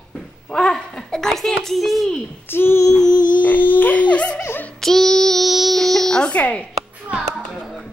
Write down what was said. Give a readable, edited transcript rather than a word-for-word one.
What? I can't see. Cheese. Cheese. Okay.